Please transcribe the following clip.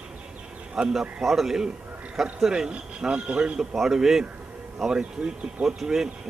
அந்த பாடலில் கர்த்தரை நான் புகழ்ந்து பாடுவேன், அவரை துதித்து போற்றுவேன்.